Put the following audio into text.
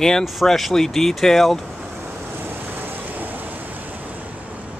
And freshly detailed.